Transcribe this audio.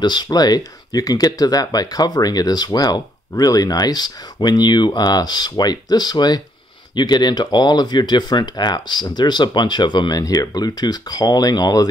Display. You can get to that by covering it as well. Really nice. When you swipe this way, you get into all of your different apps, and there's a bunch of them in here. Bluetooth calling, all of